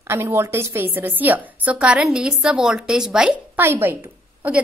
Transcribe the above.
I mean voltage phasor is here. So current leads the voltage by pi by 2. Okay,